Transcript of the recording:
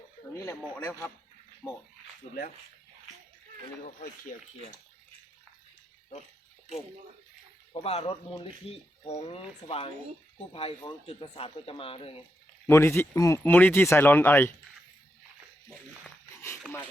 ตรงนี้แหละเหมาะแล้วครับ เหมาะสุดแล้ว ตรงนี้ก็ค่อยเคลียร์เคลียร์ รถพวก เพราะว่ารถมูลนิธิของสว่างกู้ภัยของจุดประสาทก็จะมาด้วยไง มูลนิธิสายร้อนอะไร มา